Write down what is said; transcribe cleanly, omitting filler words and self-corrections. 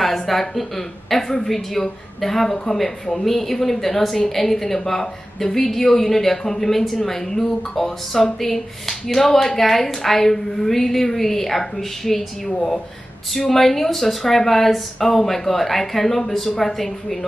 That every video they have a comment for me, even if they're not saying anything about the video, you know, they're complimenting my look or something. You know what, guys, I really, really appreciate you all. To my new subscribers, oh my god, I cannot be super thankful enough.